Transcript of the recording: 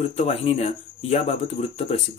वृत्तवाहिनीनं याबाबत वृत्त प्रसिद्ध.